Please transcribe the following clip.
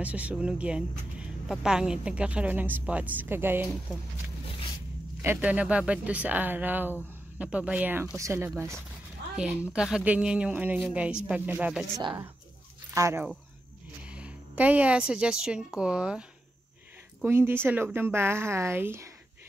Masusunog yan. Papangit, nagkakaroon ng spots, kagaya nito. Ito, nababad to sa araw. Napabayaan ko sa labas. Ayan, makakaganyan yung ano nyo guys pag nababad sa araw. Kaya, suggestion ko, kung hindi sa loob ng bahay,